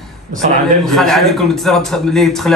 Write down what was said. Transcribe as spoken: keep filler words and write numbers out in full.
الخلعة ديالكم ملي تخلع.